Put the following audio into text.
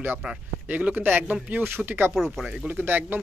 আপনার এগুলো কিন্তু একদম পিওর সুতি কাপড় উপরে, এগুলো কিন্তু একদম।